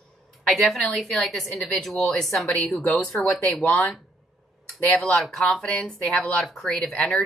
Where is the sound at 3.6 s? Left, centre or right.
Left.